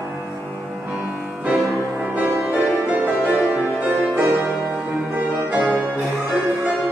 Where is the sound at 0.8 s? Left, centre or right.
Right.